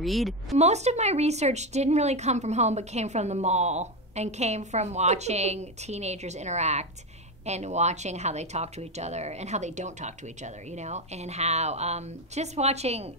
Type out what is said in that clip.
Read. Most of my research didn't really come from home, but came from the mall and came from watching teenagers interact and watching how they talk to each other and how they don't talk to each other, you know, and how just watching.